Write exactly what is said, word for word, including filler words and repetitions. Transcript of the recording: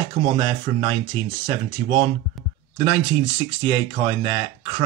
Second one there from nineteen seventy-one. The nineteen sixty-eight coin there,